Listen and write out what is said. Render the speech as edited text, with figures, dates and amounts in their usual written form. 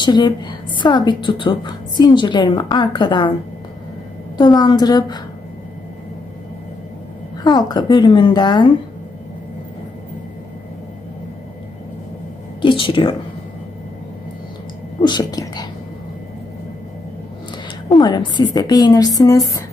Geçirip sabit tutup zincirlerimi arkadan dolandırıp halka bölümünden geçiriyorum. Bu şekilde. Umarım siz de beğenirsiniz.